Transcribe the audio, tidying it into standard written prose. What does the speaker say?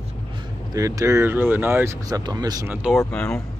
The interior is really nice, except I'm missing a door panel.